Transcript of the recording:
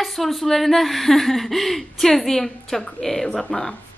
Sorularını çözeyim çok uzatmadan.